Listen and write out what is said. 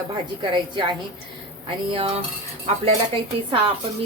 भाजी करायची आहे. आणि आपल्याला काही ते आपण मी.